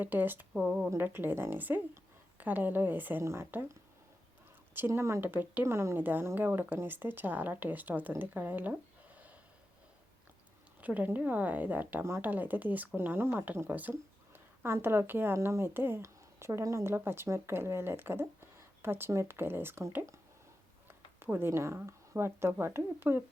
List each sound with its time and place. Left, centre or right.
0.0 s speech: right
0.6 s speech: centre
0.9 s speech: right
4.9 s speech: right
10.8 s a woman's voice: centre